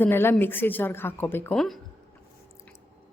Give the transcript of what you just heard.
ಅದನ್ನೆಲ್ಲ ಮಿಕ್ಸಿ ಜಾರ್ಗೆ ಹಾಕ್ಕೋಬೇಕು.